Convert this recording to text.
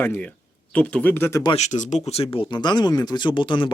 Тобто ви будете бачити збоку цей болт. На даний момент ви цього болта не